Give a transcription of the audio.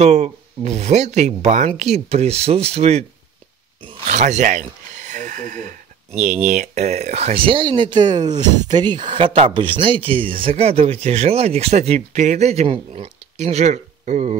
В этой банке присутствует хозяин. Не, хозяин это старик Хоттабыч, знаете, загадывайте желание. Кстати, перед этим инжир.